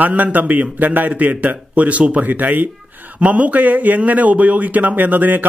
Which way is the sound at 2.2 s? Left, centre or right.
Right.